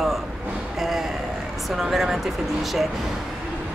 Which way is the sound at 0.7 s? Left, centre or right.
Centre.